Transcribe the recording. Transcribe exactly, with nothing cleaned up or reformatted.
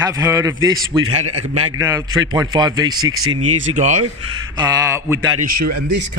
Have heard of this. We've had a Magna three point five V six in years ago uh, with that issue, and this